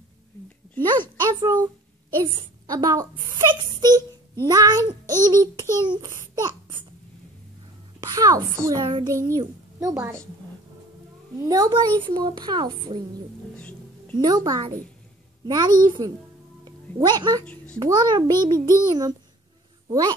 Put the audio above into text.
Mount Everest is about 69, 80, 10 steps powerful than you. Nobody. Nobody's more powerful than you. Nobody. Not even. Let my brother Baby D and them let.